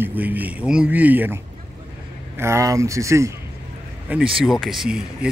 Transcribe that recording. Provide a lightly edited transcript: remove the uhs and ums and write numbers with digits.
Wɔawie. Wɔn wieɛ no, sesei ɛna esi hɔ kɛseɛ yi.